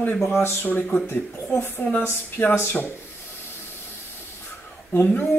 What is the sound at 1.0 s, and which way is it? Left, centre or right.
A woman's voice, left.